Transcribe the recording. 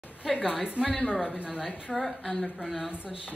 Hey guys, my name is Robin Electra and the pronouns are she.